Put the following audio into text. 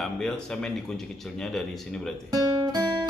Ambil, saya main di kunci kecilnya dari sini berarti.